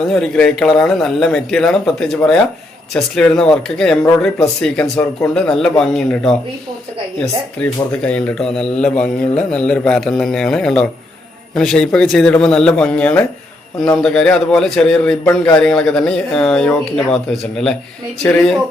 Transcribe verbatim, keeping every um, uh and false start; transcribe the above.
ഒരു ഗ്രേ കളറാണ്. നല്ല മെറ്റീരിയലാണ്. പ്രത്യേകിച്ച് പറയാം, ചെസ്റ്റിൽ വരുന്ന വർക്കൊക്കെ embroidery plus sequence work കൊണ്ട് നല്ല ഭംഗിയുണ്ട് കേട്ടോ. ത്രീ ഫോർത്ത് കൈ. Yes, three fourth കൈ ഉണ്ട് കേട്ടോ. നല്ല ഭംഗിയുള്ള നല്ലൊരു പാറ്റേൺ തന്നെയാണ് കണ്ടോ. അങ്ങനെ ഷേപ്പൊക്കെ ചെയ്തിടുമ്പോൾ നല്ല ഭംഗിയാണ്, ഒന്നാമത്തെ കാര്യം. അതുപോലെ ചെറിയ റിബൺ കാര്യങ്ങളൊക്കെ തന്നെ യോക്കിന്റെ ഭാഗത്ത് വെച്ചിട്ടുണ്ട് അല്ലേ? ചെറിയ.